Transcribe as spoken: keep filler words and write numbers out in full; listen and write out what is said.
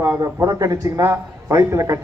அதை புறக்கணிச்சிங்கன்னா வயிற்றுல கட்டி.